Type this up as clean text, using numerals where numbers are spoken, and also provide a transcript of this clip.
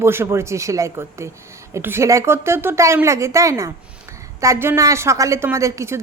বসে পড়েছি সেলাই করতে। একটু সেলাই করতেও তো টাইম লাগে, তাই না? তার জন্য আর সকালে তোমাদের কিছু।